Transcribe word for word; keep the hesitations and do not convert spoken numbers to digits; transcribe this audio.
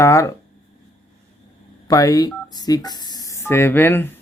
Five six seven.